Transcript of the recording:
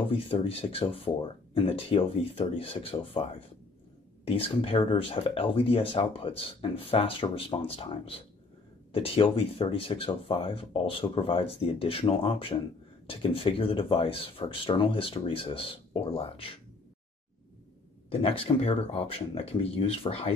TLV3604 and the TLV3605. These comparators have LVDS outputs and faster response times. The TLV3605 also provides the additional option to configure the device for external hysteresis or latch. The next comparator option that can be used for high